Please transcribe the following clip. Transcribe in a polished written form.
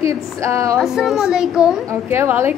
It's Assalamu alaikum. Okay, walaikum.